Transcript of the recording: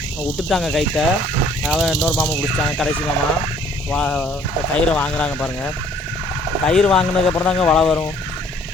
விட்டுட்டாங்க கைத்தை. அதனால் இன்னொரு மாமா பிடிச்சிட்டாங்க. கடைசி மாமா இப்போ கயிறை வாங்குறாங்க பாருங்கள். கயிறு வாங்கினதுக்கப்புறம் தாங்க வலை வரும்.